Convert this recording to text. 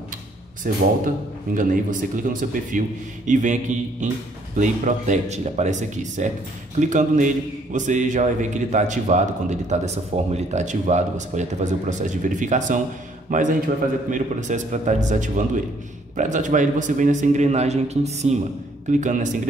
Você volta, me enganei, você clica no seu perfil e vem aqui em Play Protect, ele aparece aqui, certo? Clicando nele, você já vai ver que ele está ativado. Quando ele está dessa forma, ele está ativado. Você pode até fazer o processo de verificação, mas a gente vai fazer o primeiro processo para estar desativando ele. Para desativar ele, você vem nessa engrenagem aqui em cima. Clicando nessa engrenagem,